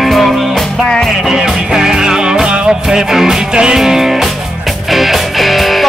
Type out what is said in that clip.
For a man every hour of every day.